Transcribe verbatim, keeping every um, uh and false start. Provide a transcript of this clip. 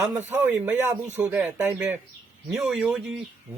မဆောက်ရင်မရဘူးဆိုတဲ့အတိုင်းပဲမြို့ရိုးကြီး။